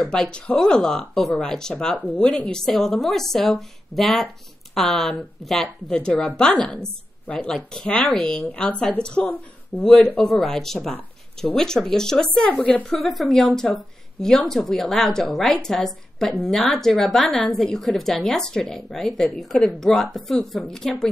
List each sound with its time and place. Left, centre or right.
0.0 s a woman's voice: centre
10.2 s a woman's voice: centre
13.1 s a woman's voice: centre